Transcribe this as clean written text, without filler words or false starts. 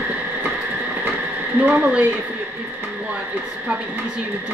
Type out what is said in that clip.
Normally, if you want, it's probably easier to do.